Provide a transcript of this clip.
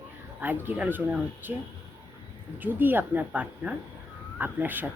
আজকের আলোচনা হচ্ছে, যদি আপনার পার্টনার আপনার সাথে।